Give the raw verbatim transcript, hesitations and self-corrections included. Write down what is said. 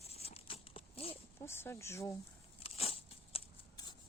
І посаджу.